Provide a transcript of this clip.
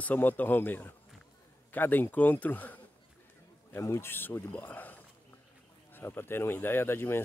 Sou motorromeiro. Cada encontro é muito show de bola. Só para ter uma ideia da dimensão.